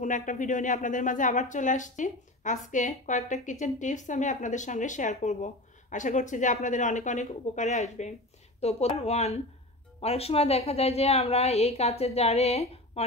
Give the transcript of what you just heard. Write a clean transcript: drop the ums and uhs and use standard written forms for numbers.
কোনো একটা ভিডিও নিয়ে আপনাদের মাঝে আবার চলে আসছি। আজকে কয়েকটা কিচেন টিপস আমি আপনাদের সঙ্গে শেয়ার করব। আশা করছি যে আপনাদের অনেক অনেক উপকারে আসবে। তো ওয়ান, অনেক সময় দেখা যায় যে আমরা এই কাচের জারে